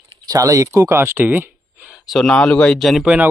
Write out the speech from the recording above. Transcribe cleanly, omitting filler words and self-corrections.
చాలా ఎక్కువ కాస్ట్ ఇవి. సో 4-5 చనిపోయినా.